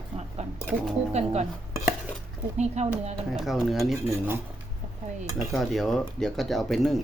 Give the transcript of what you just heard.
หมักก่อนคลุกคลุกกันก่อนคลุกให้เข้าเนื้อกันก่อน ให้เข้าเนื้อนิดหนึ่งเนาะ ค่อย แล้วก็เดี๋ยวก็จะเอาไปนึ่ง